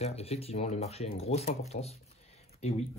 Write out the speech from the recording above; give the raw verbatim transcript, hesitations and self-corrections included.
Effectivement, le marché a une grosse importance. Et oui,